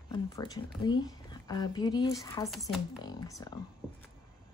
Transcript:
Unfortunately. Beauty has the same thing, so.